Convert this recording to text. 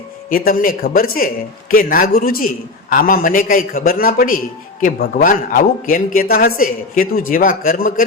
એ તમને ખબર છે? કે ના ગુરુજી, આમાં મને કાંઈ ખબર ના પડી કે ભગવાન આવું કેમ કહેતા હશે કે તું જેવા કર્મ.